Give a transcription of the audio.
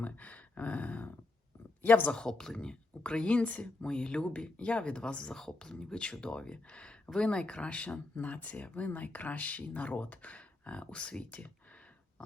Я в захопленні. Українці, мої любі, я від вас в захопленні. Ви чудові. Ви найкраща нація, ви найкращий народ у світі.